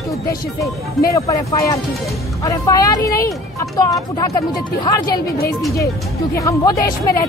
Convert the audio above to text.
के उद्देश्य से मेरे ऊपर एफआईआर की गई। और एफआईआर ही नहीं, अब तो आप उठाकर मुझे तिहाड़ जेल भी भेज दीजिए, क्योंकि हम वो देश में रहते।